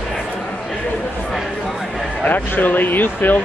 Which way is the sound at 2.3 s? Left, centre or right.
Left.